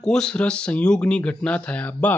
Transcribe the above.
કોષરસ સંયોગની ઘટના થયા બાદ.